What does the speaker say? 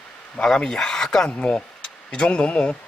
마감이 약간 뭐 이 정도 뭐.